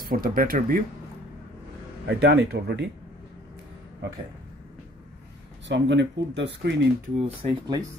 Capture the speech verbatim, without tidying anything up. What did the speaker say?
For the better view, I done it already. Okay, so I'm gonna put the screen into safe place.